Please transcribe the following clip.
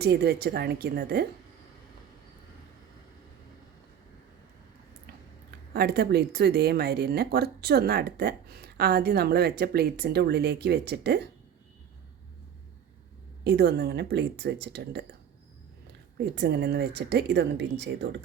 ചെയ്ത് വെച്ച് കാണിക്കുന്നത്. അടുത്ത പ്ലീറ്റ്സും ഇതേമാതിരി തന്നെ കുറച്ചൊന്ന് അടുത്ത ആദ്യം നമ്മൾ വെച്ച പ്ലീറ്റ്സിന്റെ ഉള്ളിലേക്ക് വെച്ചിട്ട് ഇതൊന്നിങ്ങനെ പ്ലീറ്റ്സ് വെച്ചിട്ടുണ്ട്. പ്ലീറ്റ്സ് ഇങ്ങനെ ഒന്ന് വെച്ചിട്ട് ഇതൊന്ന് പിൻ ചെയ്ത് കൊടുക്കുക.